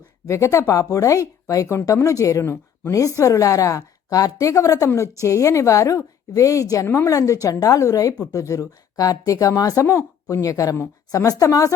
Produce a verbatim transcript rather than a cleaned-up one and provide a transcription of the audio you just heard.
విగత పాపుడై వైకుంఠమును చేరును. మునీశ్వరులారా, కార్తీక వ్రతమును చేయని వారు వేయి జన్మములందు చండాలురై పుట్టుదురు. కార్తీక మాసము పుణ్యకరము. సమస్త మాసం.